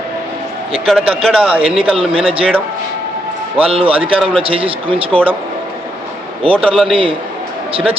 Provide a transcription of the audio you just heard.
ఎక్కడికక్కడ ఎన్నికలను మేనేజ్ చేయడం, వాళ్ళు అధికారంలో చేజిక్కించుకోవడం, ఓటర్లని చిన్న.